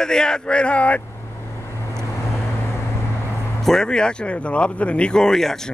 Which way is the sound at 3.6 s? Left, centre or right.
Centre.